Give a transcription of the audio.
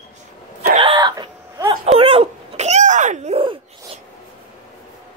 Oh no! Kian!